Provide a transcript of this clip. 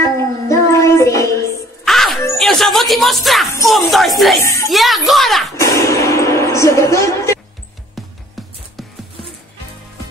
1, 2, 3. Ah, eu já vou te mostrar! 1, 2, 3! E é agora! Jogador.